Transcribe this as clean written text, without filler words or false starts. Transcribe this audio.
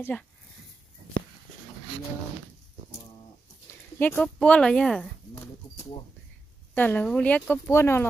Liab kaub puab los yog? Tawm lawv hu liab kaub puab no.